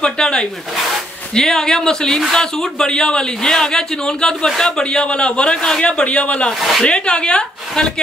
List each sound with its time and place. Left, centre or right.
0.0 s a man's voice: centre